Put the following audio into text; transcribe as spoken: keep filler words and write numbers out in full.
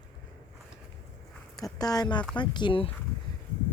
กระต่ายมักมากิน